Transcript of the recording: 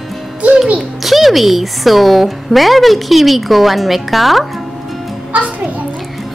Kiwi. Kiwi. So where will Kiwi go, Anvika? Australia.